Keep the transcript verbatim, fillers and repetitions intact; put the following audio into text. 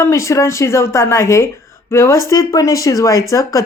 मिश्रण शिजवताना हे व्यवस्थितपणे शिजवायचं.